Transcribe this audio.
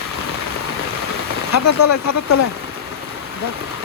ছাতার তলায়, ছাতার তলায়।